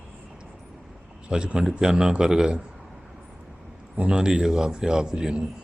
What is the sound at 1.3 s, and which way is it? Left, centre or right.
A man's voice, centre.